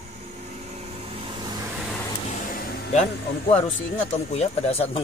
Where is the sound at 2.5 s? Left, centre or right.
Left.